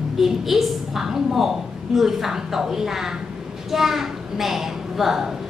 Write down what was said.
Điểm X khoản 1, người phạm tội là cha, mẹ, vợ.